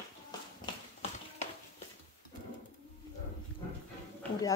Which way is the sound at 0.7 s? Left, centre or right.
Centre.